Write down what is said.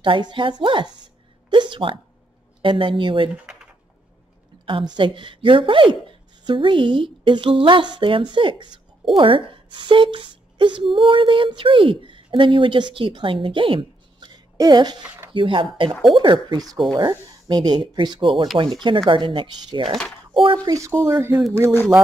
dice has less? This one. And then you would say, you're right, 3 is less than 6, or 6 is more than 3. And then you would just keep playing the game. If you have an older preschooler, maybe a preschooler going to kindergarten next year, or a preschooler who really loves